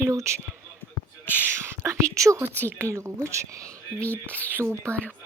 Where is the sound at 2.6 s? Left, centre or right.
Right.